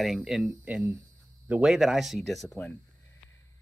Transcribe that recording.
In the way that I see discipline.